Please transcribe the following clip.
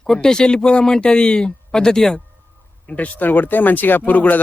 కొట్టేసి వెళ్ళిపోదామంటే అది పద్ధతి కాదు. ఇంట్రెస్ట్ తో కొడితే మంచిగా పురుగు కూడా.